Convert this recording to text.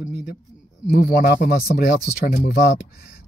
Would need to move one up unless somebody else was trying to move up.